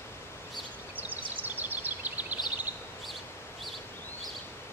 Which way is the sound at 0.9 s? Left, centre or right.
Right.